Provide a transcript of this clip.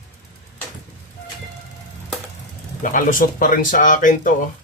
Nakalusot pa rin sa akin to, oh.